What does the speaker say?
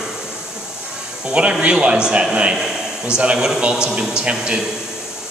But what I realized that night was that I would have also been tempted.